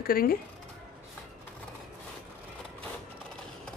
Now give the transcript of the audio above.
करेंगे।